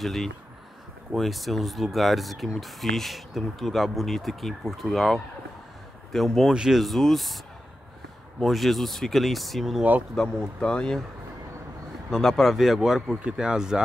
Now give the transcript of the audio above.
Ali conhecer uns lugares aqui muito fixe, tem muito lugar bonito aqui em Portugal. Tem um Bom Jesus. Bom Jesus fica ali em cima, no alto da montanha. Não dá pra ver agora porque tem as